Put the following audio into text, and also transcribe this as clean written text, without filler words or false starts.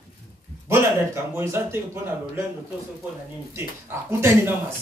Bolanda likambo eza te mpo na lolendo to so mpo na nini te. Akutani na.